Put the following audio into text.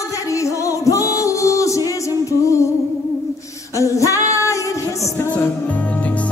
That your rose is in bloom, a light has Pizza.